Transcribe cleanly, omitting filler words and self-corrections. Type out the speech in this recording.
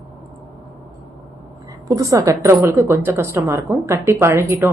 புதுசாக கட்டுறவங்களுக்கு கொஞ்சம் கஷ்டமாக இருக்கும். கட்டி பழகிட்டோம்.